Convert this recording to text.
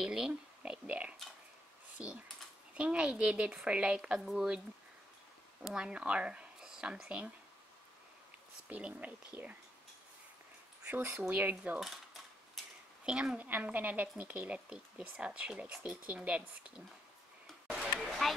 Peeling right there. See, I think I did it for like a good 1 hour something. It's peeling right here. Feels weird though. I think I'm gonna let Michaela take this out. She likes taking dead skin. Hi.